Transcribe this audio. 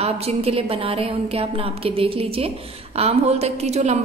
आप जिनके लिए बना रहे हैं उनके आप नाप के देख लीजिए। आर्म होल तक की जो लंबाई